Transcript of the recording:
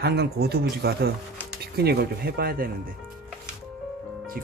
한강 고수부지 가서 피크닉을 좀 해봐야 되는데.